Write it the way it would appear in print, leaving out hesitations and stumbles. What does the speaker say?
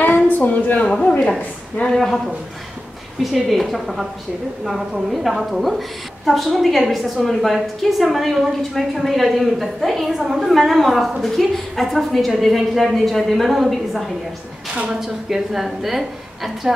Ən sonuncu ən var, relax. Yəni rahat olun. Bir şey deyil, çox rahat bir şeydir. Narahat olmayın, rahat olun. Tapşırığın digər bir hissəsi ondan ibarətdir ki, sən mənə yoldan keçməyə kömək elədiyin müddətdə eyni zamanda mənə maraqlıdır ki, ətraf necədir, rənglər necədir, mənə onu bir izah eləyərsən. Hava çox gözəldir. Ətraf.